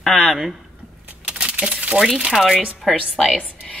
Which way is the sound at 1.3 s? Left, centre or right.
Right.